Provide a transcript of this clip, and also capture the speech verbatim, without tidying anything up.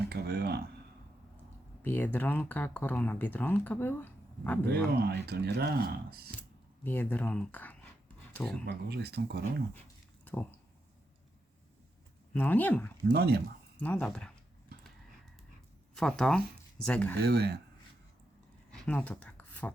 Taka była. Biedronka, korona. Biedronka była? A była. Była i to nie raz. Biedronka. Tu, Chyba gorzej z tą koroną. Tu. No nie ma. No nie ma. No dobra. Foto, zegar. Były. No to tak, foto.